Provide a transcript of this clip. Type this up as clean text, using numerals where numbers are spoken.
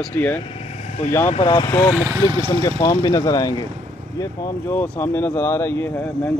है तो यहाँ पर आपको मुख्तलिफ़ किस्म के फार्म भी नज़र आएंगे। ये फार्म जो सामने नज़र आ रहा है ये है मैंगो।